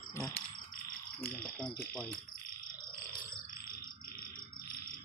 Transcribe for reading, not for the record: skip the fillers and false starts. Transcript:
นะ กำลังจะปล่อย